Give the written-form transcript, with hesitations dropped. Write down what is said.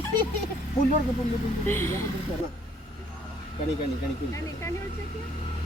പുല്ല് കൊടുക്ക്, പുല്ല് പുല്ല് പുല്ല്. കണി കണി കണി കുഞ്ഞി. കണി വിളിച്ചോക്കിയാ.